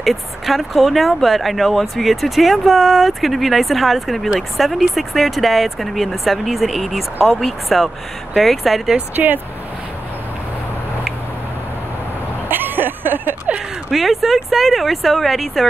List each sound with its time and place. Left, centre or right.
0.0 s speech: centre
9.1 s speech: right
12.4 s a sound: right
13.9 s speech: centre